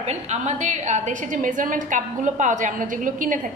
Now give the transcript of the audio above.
আমাদের দেশে যে মেজারমেন্ট কাপগুলো পাওয়া যায়, আমরা যেগুলো কিনে থাকি।